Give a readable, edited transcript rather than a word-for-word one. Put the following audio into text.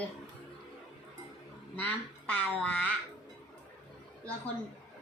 น้ำปลาร้า แล้วคน